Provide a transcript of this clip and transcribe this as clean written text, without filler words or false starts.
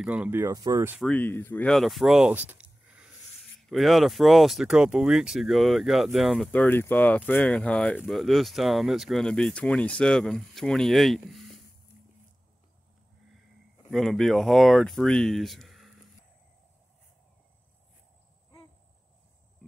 Gonna be our first freeze. We had a frost. We had a frost a couple weeks ago. It got down to 35 Fahrenheit, but this time it's gonna be 27, 28. Gonna be a hard freeze.